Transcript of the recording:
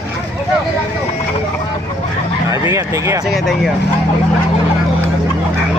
Kaibigan, thank you. Sige, thank you.